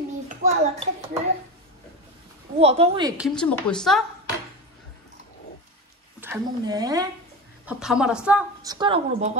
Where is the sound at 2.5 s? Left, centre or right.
Right.